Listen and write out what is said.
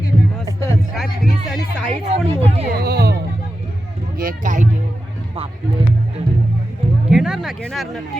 मस्तच. काय पीस आणि साईज पण मोठी आहे. हो. घे, काय घेऊ? पापलेट. घेणार ना, घेणार नक्की.